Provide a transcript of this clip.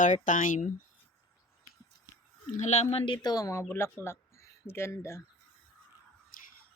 Our time. Ang halaman dito, mga bulaklak. Ganda.